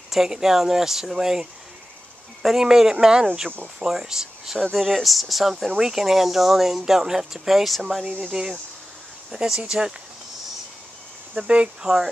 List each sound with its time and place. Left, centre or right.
0.1 s speech: centre
8.3 s speech: centre
11.3 s speech: right
11.8 s speech: centre